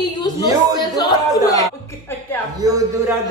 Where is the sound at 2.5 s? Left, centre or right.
Centre.